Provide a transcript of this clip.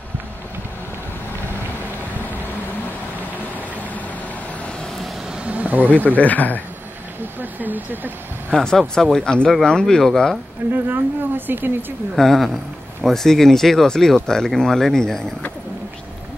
वो भी तो ले रहा है ऊपर से नीचे तक। हाँ, सब वही अंडरग्राउंड भी होगा, अंडरग्राउंड भी होगा, सी के नीचे भी होगा। हाँ, और सी के नीचे ही तो असली होता है, लेकिन वहाँ ले नहीं जाएंगे ना।